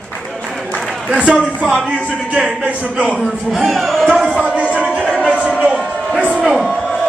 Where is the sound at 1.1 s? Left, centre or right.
Centre.